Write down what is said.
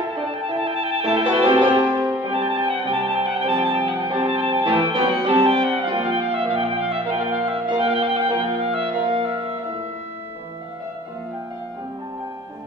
(no speech)